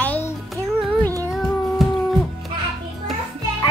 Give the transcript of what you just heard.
To you. Happy birthday.